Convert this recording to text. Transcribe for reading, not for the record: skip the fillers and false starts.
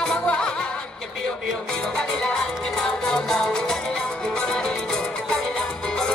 Maguán, que pío, pío, pío, gavilán, que pau, pau, pau, gavilán, pico amarillo, gavilán, pico.